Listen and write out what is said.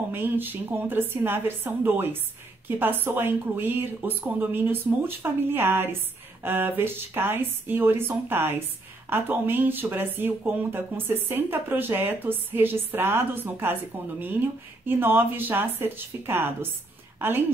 Atualmente encontra-se na versão 2, que passou a incluir os condomínios multifamiliares, verticais e horizontais. Atualmente, o Brasil conta com 60 projetos registrados no Casa e Condomínio e 9 já certificados. Além